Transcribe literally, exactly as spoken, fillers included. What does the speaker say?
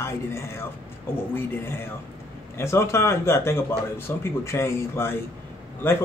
I didn't have or what we didn't have. And sometimes you gotta think about it. Some people change. Like, like.